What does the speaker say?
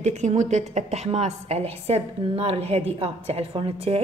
دات لي مده التحماص على حساب النار الهادئة تاع الفرن تاعي.